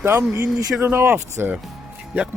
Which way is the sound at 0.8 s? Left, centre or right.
Right.